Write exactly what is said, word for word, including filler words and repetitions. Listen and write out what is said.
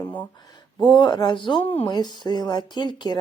Бо разом ми сила, тільки.